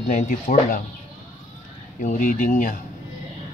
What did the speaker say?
94 lang yung reading niya.